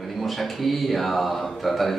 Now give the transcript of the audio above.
Venimos aquí a tratar el